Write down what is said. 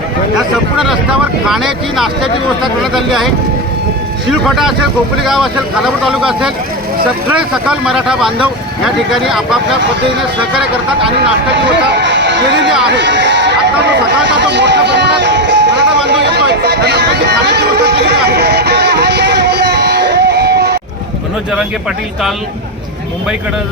या संपूर्ण रस्त्यावर खाण्याची, नाश्त्याची व्यवस्था करण्यात आली आहे. शिळफाटा असेल, खोपोली गाव असेल, खालापूर तालुका असेल, सगळे सकल मराठा बांधव या ठिकाणी आपापल्या पद्धतीने सहकार्य करतात आणि नाश्त्याची व्यवस्था केलेली आहे. आता जो सकाळचा जो मोठ्या प्रमाणात मराठा बांधव येतोय, त्यांना सकाळची खाण्याची व्यवस्था केलेली आहे. मनोज जरांगे पाटील काल मुंबईकडे.